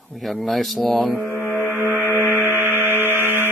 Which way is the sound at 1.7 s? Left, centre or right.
Right.